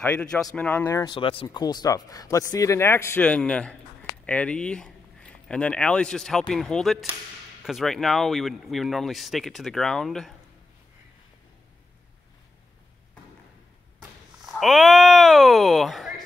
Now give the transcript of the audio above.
Height adjustment on there, so that's some cool stuff. Let's see it in action, Eddie. And then Allie's just helping hold it, because right now we would normally stake it to the ground. Oh!